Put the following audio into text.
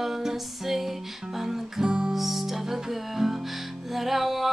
Asleep on the ghost of a girl that I